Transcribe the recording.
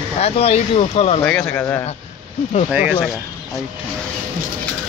হ্যাঁ, তোমার YouTube follower হয়ে গেছে কাজা, হয়ে গেছে গা।